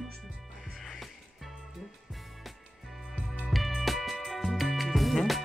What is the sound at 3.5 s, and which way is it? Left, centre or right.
Music, centre.